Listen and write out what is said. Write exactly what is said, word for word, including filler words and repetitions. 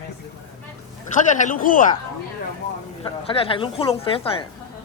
เขาจะถ่ายรูปคู่อ่ะ เขาจะถ่ายรูปคู่ลงเฟซหน่อย